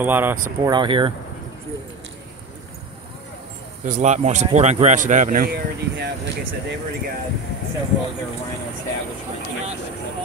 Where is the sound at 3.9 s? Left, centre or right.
Right.